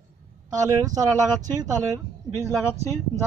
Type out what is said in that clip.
তালের চারা লাগাচ্ছি, তালের বীজ লাগাচ্ছি।